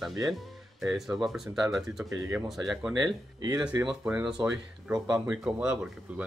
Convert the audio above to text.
También. Se los voy a presentar al ratito que lleguemos allá con él. Y decidimos ponernos hoy ropa muy cómoda porque